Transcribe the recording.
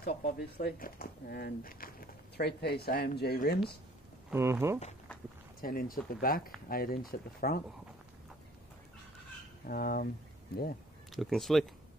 Top obviously, and three-piece AMG rims. 10 inch at the back, 8 inch at the front. Yeah. Looking slick.